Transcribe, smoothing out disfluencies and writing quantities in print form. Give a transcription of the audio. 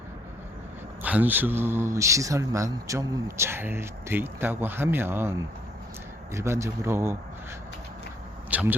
관수 시설만 좀 잘 돼 있다고 하면 일반적으로 점점.